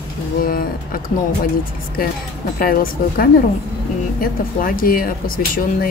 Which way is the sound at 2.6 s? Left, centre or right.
Left.